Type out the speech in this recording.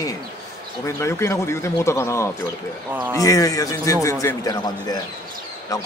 ごめんな、余計なこと言うてもうたかなって言われて、いやいやいや、全然全然みたいな感じで、なんか。